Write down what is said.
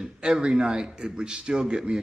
Every night it would still get me.